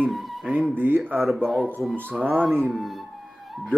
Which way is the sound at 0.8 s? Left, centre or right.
Right.